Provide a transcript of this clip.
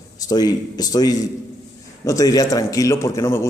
Estoy, no te diría tranquilo porque no me gusta.